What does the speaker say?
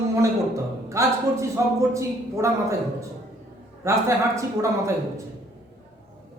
মনে করতে হবে। কাজ করছি, সব করছি, পড়া মাথায় ঘুরছে। রাস্তায় হাঁটছি, পড়া মাথায় ঘুরছে।